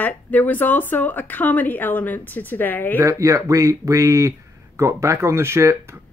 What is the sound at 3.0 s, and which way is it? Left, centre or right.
Speech, right.